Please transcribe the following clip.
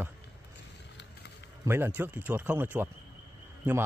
Mấy lần trước thì chuột không là chuột, nhưng mà.